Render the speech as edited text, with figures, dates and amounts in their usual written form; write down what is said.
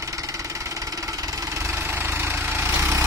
(no speech)